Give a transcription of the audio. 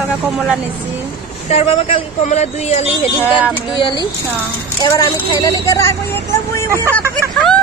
কমলা নিছি। তার বাবা কালকে কমলা দুই আলি, হেদিন কালকে দুই আলি। এবার আমি খাই না দেখে রাগ হয়ে একলা বই বই রাত্রে।